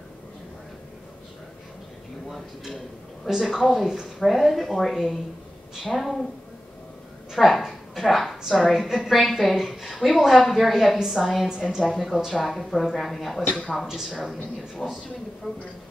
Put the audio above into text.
If you want to do. Was it called a thread or a channel? Track, sorry, brain fade. We will have a very heavy science and technical track of programming at Westercon, which is fairly unusual. Who's doing the program?